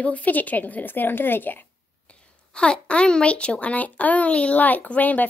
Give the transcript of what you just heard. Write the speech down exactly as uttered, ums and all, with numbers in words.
Fidget trading, so let's get on to the video. Hi, I'm Rachel and I only like rainbow.